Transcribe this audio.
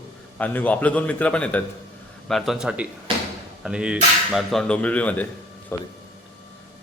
आणि निघू. आपले दोन मित्र पण येत आहेत मॅरेथॉनसाठी आणि ही मॅरेथॉन डोंबिवलीमध्ये, सॉरी.